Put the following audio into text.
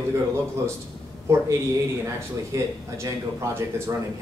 To go to localhost port 8080 and actually hit a Django project that's running.